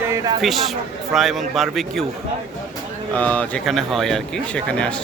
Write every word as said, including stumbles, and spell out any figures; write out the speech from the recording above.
Fish fry এবং barbecue যেখানে হয় আর কি, সেখানে আসছি।